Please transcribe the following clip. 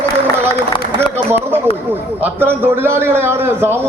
എന്നുള്ള കാര്യം ഇവരൊക്കെ മറന്നുപോയി. അത്തരം തൊഴിലാളികളെയാണ്.